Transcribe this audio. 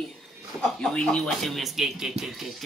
You wingi wache weske ke ke ke.